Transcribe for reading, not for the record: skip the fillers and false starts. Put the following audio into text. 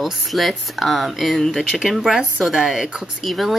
Slits in the chicken breast so that it cooks evenly.